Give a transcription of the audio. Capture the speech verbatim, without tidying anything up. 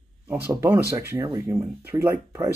Also, bonus section here where you can win three like prizes.